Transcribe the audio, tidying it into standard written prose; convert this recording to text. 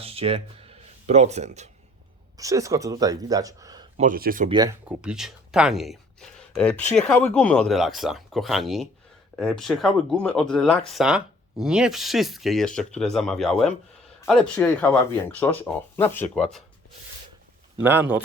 15%. Wszystko, co tutaj widać, możecie sobie kupić taniej. Przyjechały gumy od Relaxa, kochani. Przyjechały gumy od Relaxa, nie wszystkie jeszcze, które zamawiałem, ale przyjechała większość. O, na przykład na noc.